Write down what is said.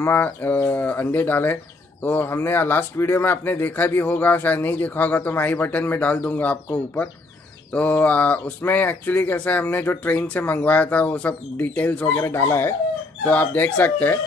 अंडे डाले। तो हमने लास्ट वीडियो में आपने देखा भी होगा, शायद नहीं देखा होगा तो मैं आई बटन में डाल दूंगा आपको ऊपर। तो उसमें एक्चुअली कैसा है, हमने जो ट्रेन से मंगवाया था वो सब डिटेल्स वगैरह डाला है, तो आप देख सकते हैं।